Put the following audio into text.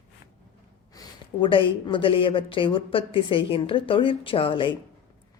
உடை முதலியவற்றை உற்பத்தி செய்கின்ற தொழிற்சாலை.